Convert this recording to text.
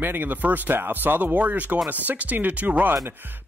Remaining in the first half saw the Warriors go on a 16-2 run.